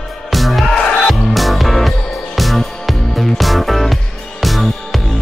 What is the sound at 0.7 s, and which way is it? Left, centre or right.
Music, centre.